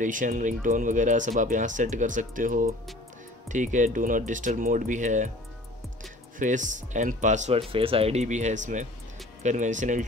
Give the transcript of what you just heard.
Ringtone वगैरह सब आप यहाँ सेट कर सकते हो, ठीक है। Do not disturb mode भी है, face and password, face ID भी है इसमें, कन्वेंशनल।